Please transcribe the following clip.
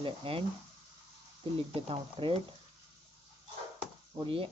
And, फिर लिख देता हूँ ट्रेड और ये।